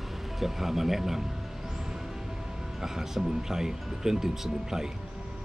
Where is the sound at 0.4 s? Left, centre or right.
Centre.